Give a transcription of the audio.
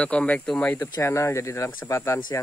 Welcome back to my YouTube channel. Jadi dalam kesempatan siang